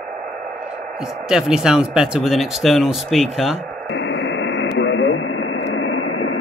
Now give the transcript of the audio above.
It definitely sounds better with an external speaker. Bravo.